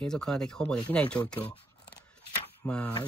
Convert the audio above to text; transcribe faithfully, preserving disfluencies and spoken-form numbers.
継続ができ、ほぼできない状況。まあ、